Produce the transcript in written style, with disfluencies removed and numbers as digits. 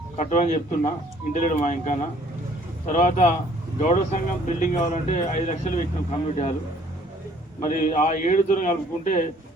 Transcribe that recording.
కట్టమని చెప్తున్నా, ఇంటలేడు మా ఇంకా. తర్వాత గౌడ సంఘం బిల్డింగ్ కావాలంటే 5 లక్షలు పెట్టినాం కమ్యూనిటీ హాల్. మరి ఆ 7తో కలుపుకుంటే.